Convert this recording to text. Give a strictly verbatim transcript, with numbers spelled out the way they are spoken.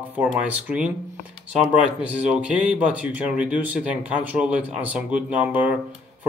For my screen. Some brightness is okay, but you can reduce it and control it on some good number. For